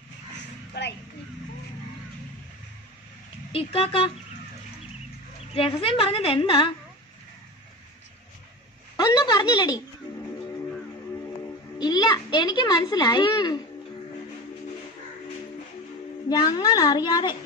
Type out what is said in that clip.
ഇക്കാക്ക രഹസ്യം പറഞ്ഞത് എന്താ? ഒന്നും പറഞ്ഞില്ലടി. ഇല്ല, എനിക്ക് മനസ്സിലായി. ഞങ്ങൾ അറിയാതെ.